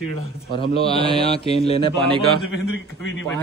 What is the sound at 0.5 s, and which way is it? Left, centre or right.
A man's voice, centre.